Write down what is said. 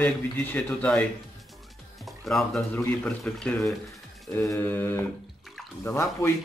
Jak widzicie tutaj, prawda, z drugiej perspektywy zamapuj.